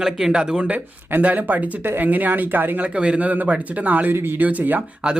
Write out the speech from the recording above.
ഉണ്ട്. അതുകൊണ്ട് എന്തായാലും പഠിച്ചിട്ട് എങ്ങനെയാണ് ഈ കാര്യങ്ങളൊക്കെ വരുന്നതെന്ന് പഠിച്ചിട്ട് നാളെ ഒരു വീഡിയോ ചെയ്യാം. അത്.